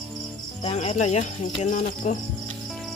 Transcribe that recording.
Tang-etlo yo, anke non ako.